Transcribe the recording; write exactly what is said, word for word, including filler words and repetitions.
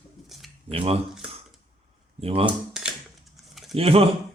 Nie ma. Nie ma. Nie ma.